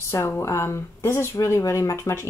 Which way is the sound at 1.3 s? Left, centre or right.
Left.